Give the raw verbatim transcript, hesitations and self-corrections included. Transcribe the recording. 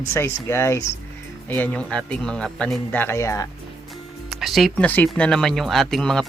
Size guys. Ayan yung ating mga paninda, kaya safe na safe na naman yung ating mga.